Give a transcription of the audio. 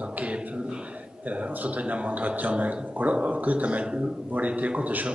A kép, azt mondta, hogy nem mondhatja meg. Akkor küldtem egy borítékot, és